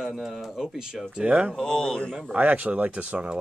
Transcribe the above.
On Opie's show too. Yeah? I don't really remember. I actually like this song a lot.